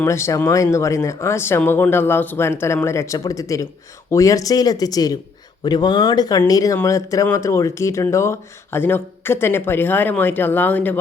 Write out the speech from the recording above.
നമ്മളെ ക്ഷമ എന്ന് പറയുന്നത്. ആ ക്ഷമ കൊണ്ട് അള്ളാഹു സുബ്ഹാനഹു വ തആല നമ്മളെ രക്ഷപ്പെടുത്തി തരും, ഉയർച്ചയിലെത്തിച്ചേരും. ഒരുപാട് കണ്ണീര് നമ്മൾ എത്രമാത്രം ഒഴുക്കിയിട്ടുണ്ടോ അതിനൊക്കെ തന്നെ പരിഹാരമായിട്ട് അള്ളാഹുവിന്റെ.